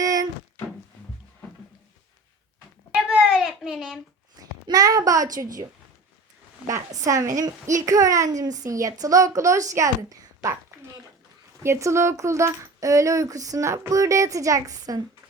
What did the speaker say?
Merhaba öğretmenim. Merhaba çocuğum. Sen benim ilk öğrencimsin. Yatılı okula hoş geldin. Bak, Merhaba. yatılı okulda öğle uykusuna burada yatacaksın.